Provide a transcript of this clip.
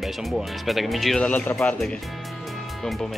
Beh, sono buone. Aspetta che mi giro dall'altra parte che è un po' meglio.